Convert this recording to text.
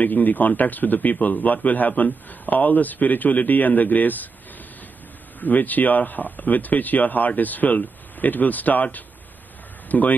Making the contacts with the people, what will happen? All the spirituality and the grace with which your heart is filled, it will start going.